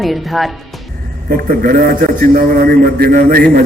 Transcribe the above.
निर्धार. फक्त घड्याळाच्या चिन्हावर आम्ही मत देणार नाही.